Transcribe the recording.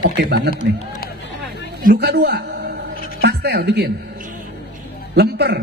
Oke banget nih. Nu kadua, pastel bikin. Lemper.